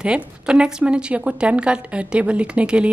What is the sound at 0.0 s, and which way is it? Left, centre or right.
A woman's voice, centre.